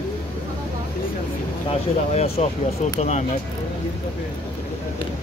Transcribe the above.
Karşıda Ayasofya, Sultanahmet.